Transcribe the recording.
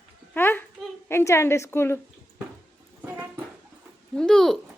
ಹಾ, ಎಂಚ ಅಂಡೆ ಸ್ಕೂಲು? ಇಂದು.